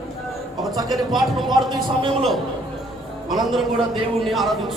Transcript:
ఒక చక్కని పాటను పాడుతూ ఈ సమయంలో మనందరం కూడా దేవుణ్ణి ఆరాధించు.